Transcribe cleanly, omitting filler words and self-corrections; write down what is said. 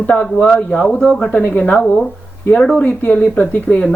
ಉಂಟಾಗುವ ಯಾವುದೋ ಘಟನೆಗೆ ನಾವು ಎರಡು ರೀತಿಯಲ್ಲಿ ಪ್ರತಿಕ್ರಿಯೆಯನ್ನು.